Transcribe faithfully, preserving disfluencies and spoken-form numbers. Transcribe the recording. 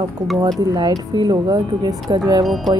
आपको बहुत ही light feel होगा क्योंकि इसका जो है वो कोई।